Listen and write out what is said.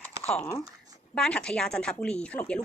ของ บ้านหัตถยาจันทบุรีขนมเปี๊ยะลูก